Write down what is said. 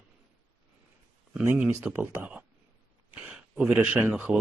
Нині місто Полтава. У вирішальну хвилину.